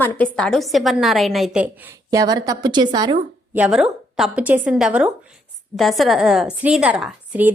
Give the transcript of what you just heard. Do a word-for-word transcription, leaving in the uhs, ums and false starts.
అనిపిస్తాడు శివన్నారాయణ అయితే. ఎవరు తప్పు చేశారు? ఎవరు తప్పు చేసింది? ఎవరు? దసరా శ్రీధర. శ్రీ.